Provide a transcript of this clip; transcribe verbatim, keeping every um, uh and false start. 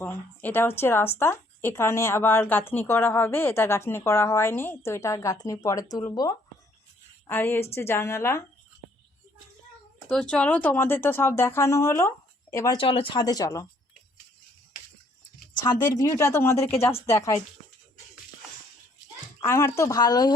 এটা হচ্ছে রাস্তা, এখানে আবার গাঁথনি করা হবে, এটা গাঁথনি করা হয়নি, তো এটা গাঁথনি পরে তুলবো। আর এই হচ্ছে জানালা। তো চলো তোমাদের তো সব দেখানো হলো, এবার চলো ছাদে চলো। ছাদের ভিউটা তোমাদেরকে জাস্ট দেখাই। আমার তো ভালোই।